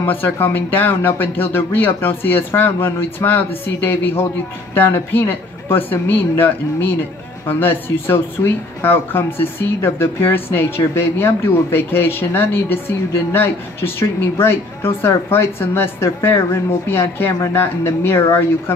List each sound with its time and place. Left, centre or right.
0.0 s speech: left